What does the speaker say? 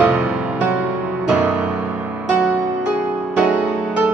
(no speech)